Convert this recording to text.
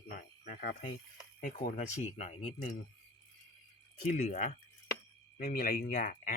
หน่อยนะครับ ให้โคนเขาฉีกหน่อยนิดนึง ที่เหลือ ไม่มีอะไรยุ่งยาก